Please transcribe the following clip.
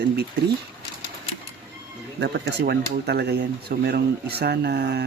SNB 3. Dapat kasi one hole talaga yan. So merong isa na.